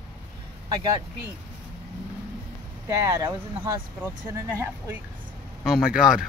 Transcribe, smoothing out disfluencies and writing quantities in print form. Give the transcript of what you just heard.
I got beat bad. I was in the hospital 10 and a half weeks. Oh my God.